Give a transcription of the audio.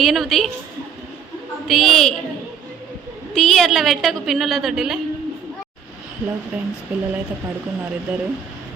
నువ్వు తీ తీ తీ అట్లా పెట్టకు పిన్నులతోటిలే. హలో ఫ్రెండ్స్, పిల్లలు అయితే పడుకున్నారు ఇద్దరు.